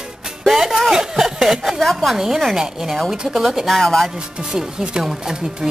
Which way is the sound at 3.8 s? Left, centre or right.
Centre.